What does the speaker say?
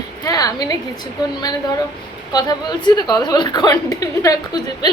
হ্যাঁ, আমি না কিছুক্ষণ মানে ধরো কথা বলছি তো কথা বলে কন্টেন্ট না খুঁজে পেলে।